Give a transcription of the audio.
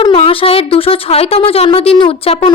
মহাশয়ের 206তম জন্মদিন উদযাপন।